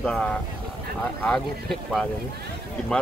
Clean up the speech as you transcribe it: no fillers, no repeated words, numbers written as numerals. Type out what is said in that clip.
Da agropecuária, né? Que